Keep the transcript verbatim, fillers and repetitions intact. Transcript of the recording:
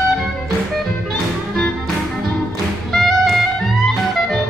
(no speech)